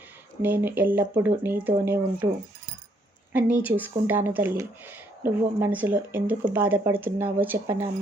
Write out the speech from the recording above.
నేను ఎల్లప్పుడూ నీతోనే ఉంటూ అన్నీ చూసుకుంటాను తల్లి. నువ్వు మనసులో ఎందుకు బాధపడుతున్నావో చెప్పనా?